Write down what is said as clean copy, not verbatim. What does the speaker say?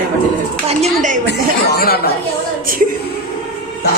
பஞ்சு மிட்டாய் பண்ண. வாங்கினாண்டா.